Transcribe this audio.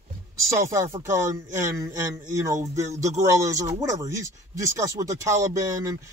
South Africa and you know, the guerrillas or whatever. He's discussed with the Taliban and